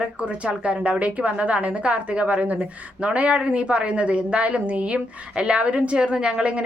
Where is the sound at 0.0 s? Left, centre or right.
Right.